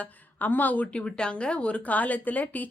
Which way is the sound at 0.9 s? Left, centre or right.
Left.